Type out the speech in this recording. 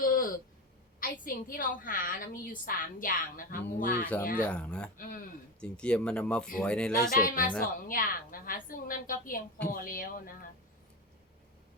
อ ไอสิ่งที่เราหานะมีอยู่สามอย่างนะคะเมื่อวาน มีสาม เนี้ย อย่างนะ อืม สิ่งที่มันเอามาฝอยในไลฟ์สด เราได้มา นะ สองอย่างนะคะ ซึ่งนั่นก็เพียงพอแล้วนะคะ